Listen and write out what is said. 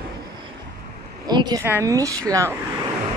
On dirait un Michelin.